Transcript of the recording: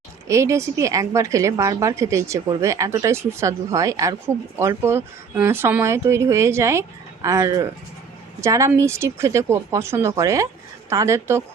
এই রেসিপি একবার খেলে বারবার খেতে ইচ্ছে করবে, এতটাই সুস্বাদু হয় আর খুব অল্প সময়ে তৈরি হয়ে যায়। আর যারা মিষ্টি খেতে পছন্দ করে তাদের তো।